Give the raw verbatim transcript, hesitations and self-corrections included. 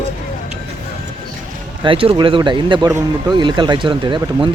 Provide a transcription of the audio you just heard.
ರಾಯಚೂರು ಗುಳೇದಗುಡ್ಡ. ಹಿಂದೆ ಬೋರ್ಡ್ ಬಂದ್ಬಿಟ್ಟು ಇಳಕಲ್ ರಾಯಚೂರು ಅಂತ ಇದೆ, ಬಟ್ ಮುಂದೆ.